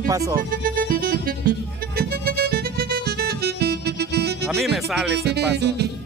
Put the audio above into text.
Paso. A mí me sale ese paso.